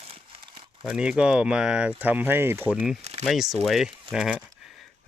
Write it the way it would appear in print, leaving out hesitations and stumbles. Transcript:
ตอนนี้ก็มาทำให้ผลไม่สวยนะฮะ